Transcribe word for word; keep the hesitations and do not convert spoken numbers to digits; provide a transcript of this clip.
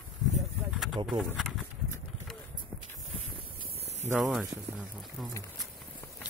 Попробуем. Давай, сейчас я попробую.